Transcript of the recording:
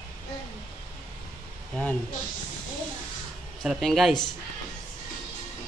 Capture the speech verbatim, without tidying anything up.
Yan. Sarap yan, guys.